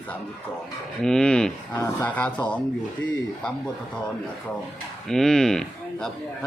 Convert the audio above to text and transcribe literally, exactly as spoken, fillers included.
สามสิบสอง อืม อ่าสาขาสองอยู่ที่ปั๊มปตทเหนือคลอง อืม ครับ.